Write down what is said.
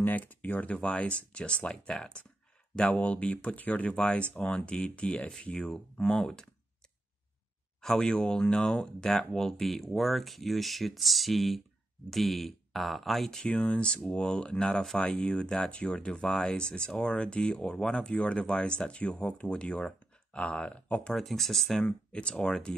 Connect your device just like that. That will be put your device on the DFU mode. How you will know that will be work? You should see the iTunes will notify you that your device is already, or one of your device that you hooked with your operating system, it's already